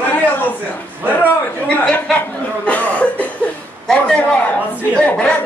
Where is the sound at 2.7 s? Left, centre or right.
Left.